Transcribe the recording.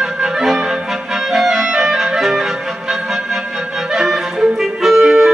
(no speech)